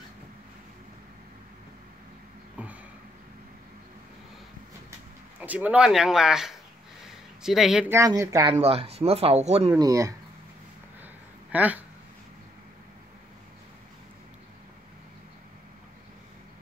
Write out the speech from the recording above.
สิมานอนหยังวะ สิได้เฮ็ดงานเฮ็ดการบ่ สิมาเฝ้าคนอยู่นี่ ฮะ